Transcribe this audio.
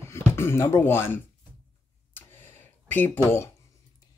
Number one, people.